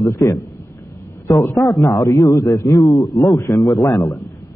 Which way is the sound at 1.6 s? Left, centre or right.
Left.